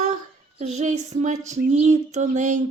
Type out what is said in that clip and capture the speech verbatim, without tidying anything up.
Ах, же й смачні тоненькі.